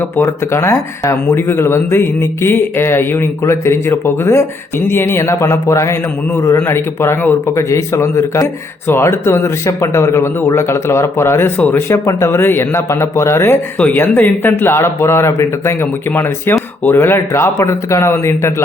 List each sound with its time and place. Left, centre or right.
0.2 s a man's voice: left
1.4 s a man's voice: left
11.9 s speech: left
13.7 s speech: left